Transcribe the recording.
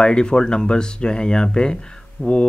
By default numbers जो हैं यहाँ पे वो।